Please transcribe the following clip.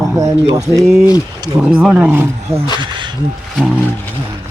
রহিম। হইব না।